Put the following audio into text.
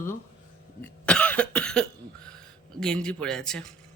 গেঞ্জি পরে আছে।